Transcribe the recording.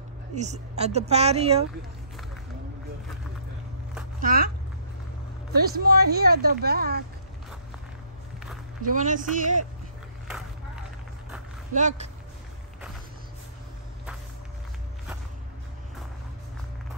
Is at the patio. Huh? There's more here at the back. You wanna see it? Look.